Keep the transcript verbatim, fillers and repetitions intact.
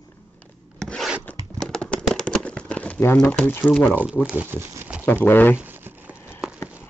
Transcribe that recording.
Yeah, I'm not quite sure what all what this is. What's up, Larry?